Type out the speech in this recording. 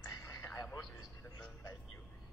I am also a student like you.